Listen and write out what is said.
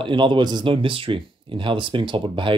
In other words, there's no mystery in how the spinning top would behave.